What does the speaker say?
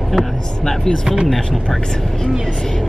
Yeah, Latvia is full of national parks. Yes.